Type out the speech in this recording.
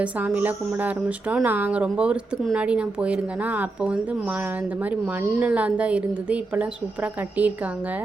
சாமியெல்லாம் கும்பிட ஆரம்பிச்சிட்டோம். நாங்கள் ரொம்ப வருஷத்துக்கு முன்னாடி நான் போயிருந்தேன்னா அப்போ வந்து இந்த மாதிரி மண்ணெல்லாம் தான் இருந்தது. இப்போல்லாம் சூப்பராக கட்டியிருக்காங்க.